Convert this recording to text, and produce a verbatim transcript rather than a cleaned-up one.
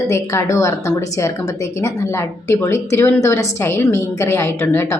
ദേ കടുക് വറുത്തും കൂടി ചേർക്കുമ്പോഴത്തേക്കിന് നല്ല അടിപൊളി തിരുവനന്തപുരം സ്റ്റൈൽ മീൻകറി ആയിട്ടുണ്ട് കേട്ടോ.